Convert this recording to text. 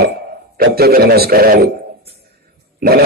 ప్రత్యేక నమస్కారాలు. మన